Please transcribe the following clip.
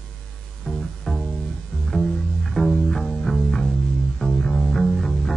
(no speech)